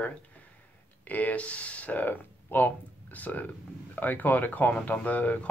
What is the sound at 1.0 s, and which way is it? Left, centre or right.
Speech, left.